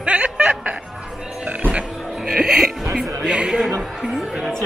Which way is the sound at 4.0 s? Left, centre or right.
Centre.